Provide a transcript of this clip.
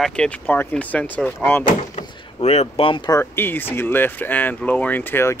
Package, parking sensors on the rear bumper, easy lift and lowering tailgate.